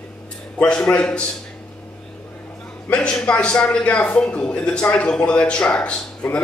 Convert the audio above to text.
Question number 8. Mentioned by Simon and Garfunkel in the title of one of their tracks from the